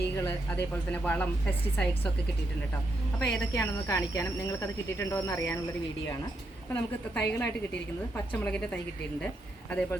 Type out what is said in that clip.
തൈകൾ, അതേപോലെ തന്നെ വളം, പെസ്റ്റിസൈഡ്സ് ഒക്കെ കിട്ടിയിട്ടുണ്ട് കേട്ടോ. അപ്പോൾ ഏതൊക്കെയാണെന്ന് കാണിക്കാനും നിങ്ങൾക്കത് കിട്ടിയിട്ടുണ്ടോ എന്ന് അറിയാനുള്ളൊരു വീഡിയോ ആണ്. അപ്പോൾ നമുക്ക് തൈകളായിട്ട് കിട്ടിയിരിക്കുന്നത് പച്ചമുളകിന്റെ തൈ കിട്ടിയിട്ടുണ്ട്. അതേപോലെ.